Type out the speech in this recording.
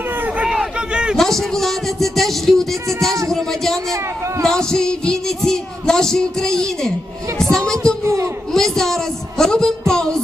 Наша влада — це теж люди, це теж громадяни нашої Вінниці, нашої України. Саме тому ми зараз робимо паузу.